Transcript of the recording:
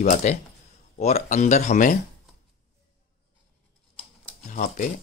बात है। और अंदर हमें यहाँ पे।